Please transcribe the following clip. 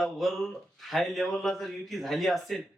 वर हाय लेवलला जर युती झाली असेल.